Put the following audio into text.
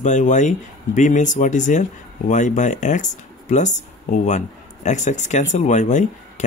By y, b means what is here? Y by x plus 1. X x cancel, y y.